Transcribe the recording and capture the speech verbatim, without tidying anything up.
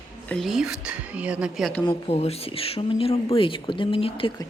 Ліфт, я на п'ятому поверсі. І що мені робить? Куди мені тикать?